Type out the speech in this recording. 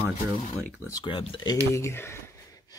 Like, let's grab the egg.